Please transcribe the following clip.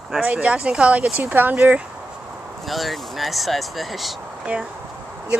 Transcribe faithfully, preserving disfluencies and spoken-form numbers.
All right, Jackson caught like a two pounder. Another nice size fish. Yeah.